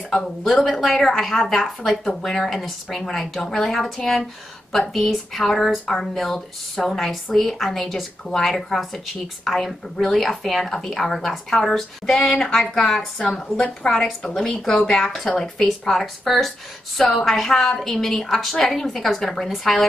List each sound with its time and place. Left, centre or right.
0.5 s speech: centre
13.2 s a woman's voice: centre
14.9 s speech: centre